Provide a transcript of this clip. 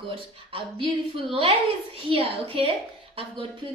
Got a beautiful ladies here, okay? I've got.